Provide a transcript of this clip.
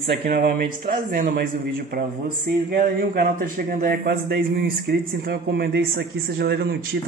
Isso aqui novamente trazendo mais um vídeo pra vocês. Galerinha, o canal tá chegando aí a quase 10 mil inscritos, então eu encomendei isso aqui, essa geleira no título.